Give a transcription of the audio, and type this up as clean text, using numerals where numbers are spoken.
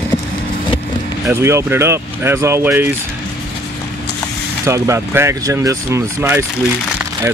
As we open it up, as always, talk about the packaging. This one is nicely, as